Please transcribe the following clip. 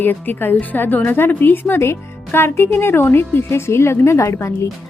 वैयक्तिक आयुष्यात 2020 मध्ये कार्तिकीने रोनित पिसेशी लग्नगाठ बांधली.